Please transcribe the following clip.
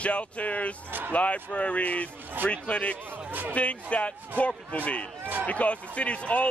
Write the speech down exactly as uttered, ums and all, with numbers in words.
Shelters, libraries, free clinics, things that poor people need. Because the city's all